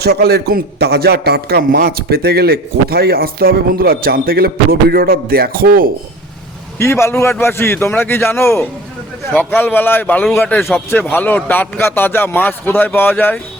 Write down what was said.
সকালে এরকম তাজা টাটকা মাছ পেতে গেলে কোথায় আসতে হবে বন্ধুরা, জানতে গেলে পুরো ভিডিওটা দেখো। কি বালুরঘাটবাসী, তোমরা কি জানো সকালবেলায় বালুরঘাটে সবচেয়ে ভালো টাটকা তাজা মাছ কোথায় পাওয়া যায়?